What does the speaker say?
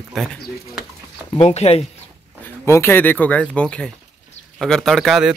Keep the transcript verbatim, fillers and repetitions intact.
बौखियाई बौखियाई देखो गाइस, बौखियाई अगर तड़का दे।